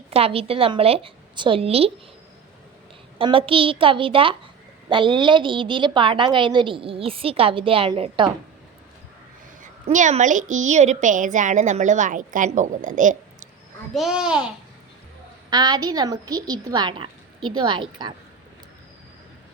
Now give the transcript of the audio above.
കവിത നമ്മൾ ചൊല്ലി. നമുക്ക് ഈ കവിത നല്ല രീതിയിൽ പാടാൻ കഴിയുന്ന ഒരു ഈസി കവിതയാണ് കേട്ടോ. ഇനി നമ്മൾ ഈ ഒരു പേജാണ് നമ്മൾ വായിക്കാൻ പോകുന്നത്. അതെ. ആദ്യം നമുക്ക് ഇത് പാടാം, ഇത് വായിക്കാം.